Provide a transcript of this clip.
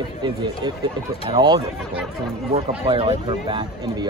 is it, if it's at all difficult, to work a player like her back into the